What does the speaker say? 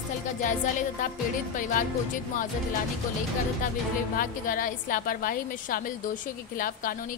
स्थल का जायजा ले तथा पीड़ित परिवार को उचित मुआवजा दिलाने को लेकर तथा बिजली विभाग के द्वारा इस लापरवाही में शामिल दोषियों के खिलाफ कानूनी।